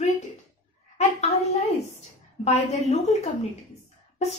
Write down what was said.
And idolized by their local communities, but